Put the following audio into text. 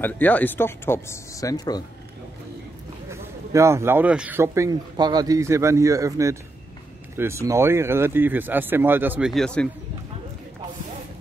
Ja, ist doch Tops Central. Ja, lauter Shopping-Paradiese werden hier eröffnet. Das ist neu, relativ. Das erste Mal, dass wir hier sind.